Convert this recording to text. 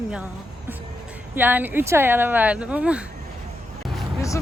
Ya. Yani 3 ay ara verdim ama. Yusuf.